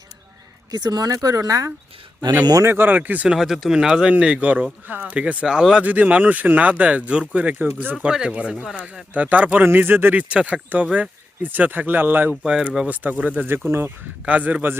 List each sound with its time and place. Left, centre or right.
0.7 s speech: right
2.6 s speech: right
3.2 s speech: centre
5.8 s speech: right
10.2 s speech: centre
12.3 s speech: centre; by 13.9 s right
14.3 s speech: right